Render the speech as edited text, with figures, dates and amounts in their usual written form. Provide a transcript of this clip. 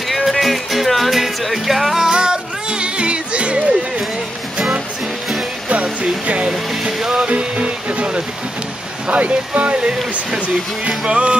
Ti originali dy garu di. Ond ti'n gweld ti'n gen i fi. Ai. Bit my liws, cos i gwybod.